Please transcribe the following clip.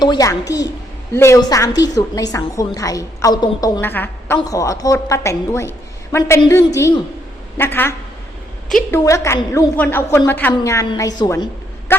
ตัวอย่างที่เลวทรามที่สุดในสังคมไทย เอาตรงๆนะคะ ต้องขอเอาโทษป้าแตนด้วย มันเป็นเรื่องจริงนะคะ คิดดูแล้วกันลุงพลเอาคนมาทำงานในสวนก็